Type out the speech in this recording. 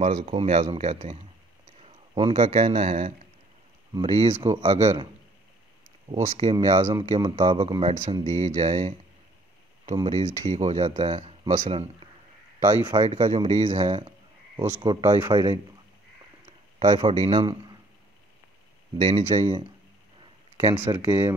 मर्ज़ को मियाज़म कहते हैं। उनका कहना है मरीज़ को अगर उसके मियाज़म के मुताबिक मेडिसिन दी जाए तो मरीज़ ठीक हो जाता है। मसलन टाइफाइड का जो मरीज़ है उसको टाइफाइडिनम देनी चाहिए। कैंसर के।